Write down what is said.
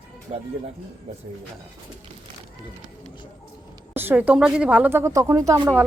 বাদিকে রাখুন, ব্যাস হয়ে যাবে। অবশ্যই, তোমরা যদি ভালো থাকো তখনই তো আমরা ভালো।